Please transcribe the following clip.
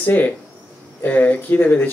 Se chi deve decidere.